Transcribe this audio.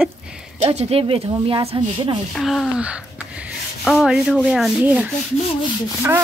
अच्छा ते बेथ हम यहाँ छन ना। और ये तो हो गया अंधेरा।